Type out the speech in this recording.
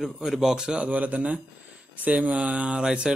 ഒരു ബോക്സ്, അതുപോലെ തന്നെ സെയിം റൈറ്റ്.